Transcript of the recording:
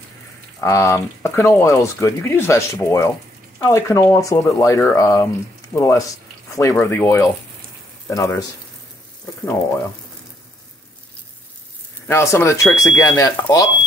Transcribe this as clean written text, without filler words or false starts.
A canola oil is good. You can use vegetable oil. I like canola. It's a little bit lighter, a little less flavor of the oil than others. But canola oil. Now, some of the tricks again that, oh,